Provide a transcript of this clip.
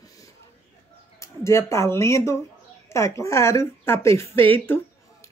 O dia tá lindo, tá claro, tá perfeito.